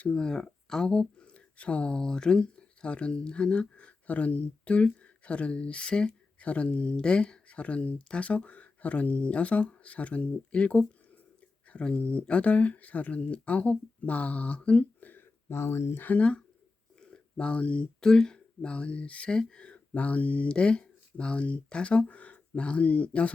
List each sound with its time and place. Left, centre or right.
0.1 s speech: centre
1.2 s speech: left
15.4 s speech: left
16.0 s speech: left
17.0 s a sound: centre
18.0 s speech: centre